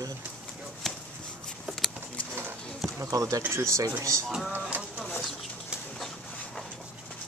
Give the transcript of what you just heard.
I'm gonna call the deck Truth Sabers.